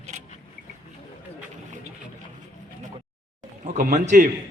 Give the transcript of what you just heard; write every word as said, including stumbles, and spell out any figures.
ఒక మంచి.